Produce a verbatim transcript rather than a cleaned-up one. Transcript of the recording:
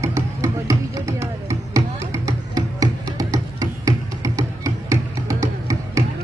Baju hijau dia ada.